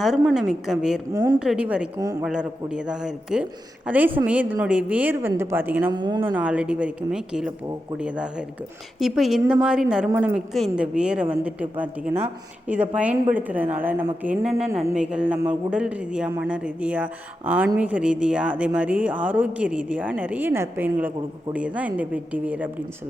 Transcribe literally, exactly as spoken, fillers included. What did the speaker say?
நறுமணமிக்க வேர் மூன்றடி வரைக்கும் வளரக்கூடியதாக இருக்குது. அதே சமயம் இதனுடைய வேர் வந்து பார்த்திங்கன்னா மூணு நாலு அடி வரைக்குமே கீழே போகக்கூடியதாக இருக்குது. இப்போ இந்த மாதிரி நறுமணமிக்க இந்த வேரை வந்துட்டு பார்த்திங்கன்னா இதை பயன்படுத்துறதுனால நமக்கு என்னென்ன நன்மைகள், நம்ம உடல் ரீதியாக, மன ரீதியாக, ஆன்மீக ரீதியாக, அதே மாதிரி ஆரோக்கிய ரீதியாக நிறைய நற்பயன்களை கொடுக்கக்கூடியதான் இந்த வெட்டி வேர் அப்படின்னு சொல்லி.